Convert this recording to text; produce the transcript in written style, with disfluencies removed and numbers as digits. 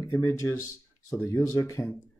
Images so the user can